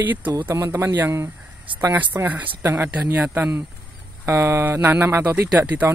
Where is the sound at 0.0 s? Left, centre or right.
Right.